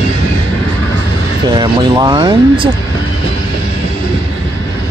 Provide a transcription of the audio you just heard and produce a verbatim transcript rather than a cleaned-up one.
Family lines.